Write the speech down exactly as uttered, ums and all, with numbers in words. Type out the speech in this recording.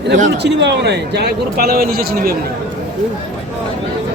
এটা গরু চিনি পাবো না, যারা গরু পালে হয় নিজে চিনিবে আপনি।